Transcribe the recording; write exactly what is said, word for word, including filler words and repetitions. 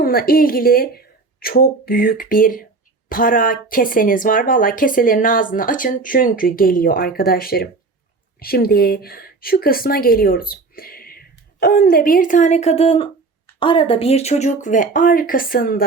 Bununla ilgili çok büyük bir para keseniz var. Valla keselerin ağzını açın çünkü geliyor arkadaşlarım. Şimdi şu kısma geliyoruz. Önde bir tane kadın, arada bir çocuk ve arkasında